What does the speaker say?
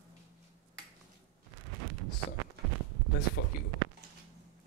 So, let's fucking go.